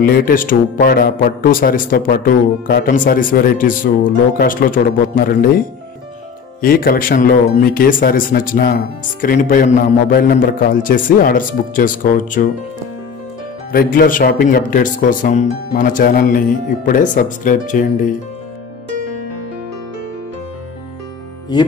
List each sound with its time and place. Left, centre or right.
0.0 s speech: left
6.6 s speech: left
13.7 s speech: left
21.5 s music: centre